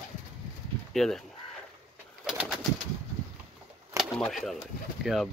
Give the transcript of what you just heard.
ये देखना माशाअल्लाह, क्या।